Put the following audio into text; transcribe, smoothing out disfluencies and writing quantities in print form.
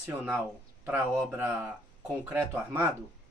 Para a obra Concreto Armado?